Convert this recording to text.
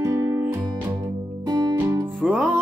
For